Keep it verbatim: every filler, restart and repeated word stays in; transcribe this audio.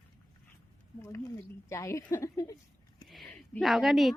หมอหิ้วดีใจ เราก็ดี